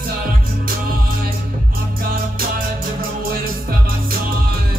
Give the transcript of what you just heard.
That I can ride. I've gotta find a different way to spend my time.